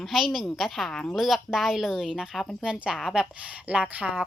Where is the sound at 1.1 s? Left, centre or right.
Centre.